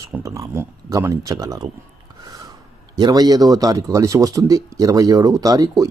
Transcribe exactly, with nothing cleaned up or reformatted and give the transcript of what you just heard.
చేసుకుంటున్నాము, గమనించగలరు. ఇరవై ఐదవ తారీఖు కలిసి వస్తుంది. ఇరవై ఏడవ తారీఖు.